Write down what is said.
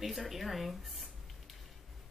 These are earrings.